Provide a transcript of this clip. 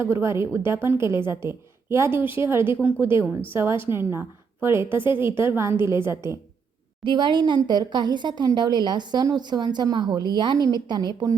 गुरुवारी उद्यापन केले जाते. या दिवशी हळदी कुंकू देऊन सवाष्णींना फळे तसेच इतर वाण दिले जाते. दिवाळीनंतर काहीसा थंडावलेला सण उत्सवांचा माहोल या निमित्ताने पुन्हा.